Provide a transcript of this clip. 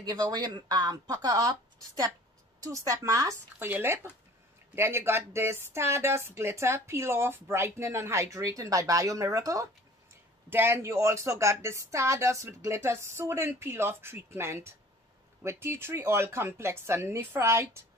Giveaway Pucker Up two-step mask for your lip. Then you got this Stardust Glitter Peel Off Brightening and Hydrating by Biomiracle. Then you also got the Stardust with Glitter Soothing Peel Off Treatment with tea tree oil complex and nephrite.